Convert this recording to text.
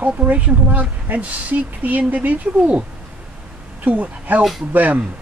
Corporations go out and seek the individual to help them.